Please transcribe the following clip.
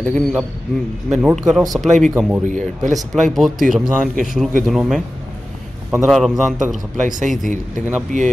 लेकिन अब मैं नोट कर रहा हूँ सप्लाई भी कम हो रही है। पहले सप्लाई बहुत थी रमज़ान के शुरू के दिनों में, 15 रमज़ान तक सप्लाई सही थी, लेकिन अब ये।